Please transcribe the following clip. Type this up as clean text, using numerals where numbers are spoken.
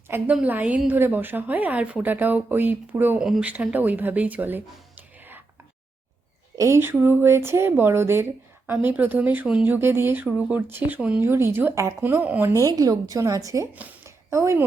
একদম লাইন ধরে বসা হয়, আর ফোঁটাটাও ওই পুরো অনুষ্ঠানটা ওইভাবেই চলে। এই শুরু হয়েছে বড়দের। আমি প্রথমে সঞ্জুকে দিয়ে শুরু করছি। সঞ্জু, রিজু, এখনও অনেক লোকজন আছে। ওই।